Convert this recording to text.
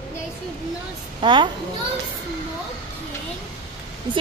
They should not Ha? No smoking.